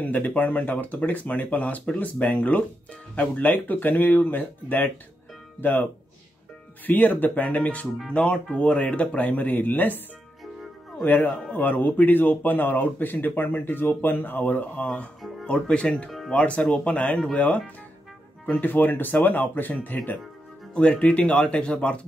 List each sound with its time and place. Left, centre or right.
0.0 s speech: left
6.9 s speech: left
7.4 s speech: left
10.4 s music: centre
11.5 s speech: left
15.4 s speech: left
18.5 s speech: left
20.7 s speech: left